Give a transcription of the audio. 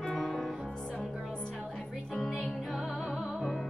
Some girls tell everything they know.